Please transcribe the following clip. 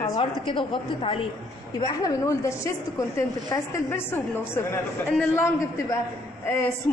على ال heart كده وغطت عليه. يبقى إحنا بنقول ده ال chest content بتاع stillbirth، وبنوصفه ان ال lung بتبقى.